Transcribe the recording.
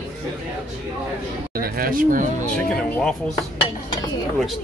And a hash brown. Chicken and waffles. That looks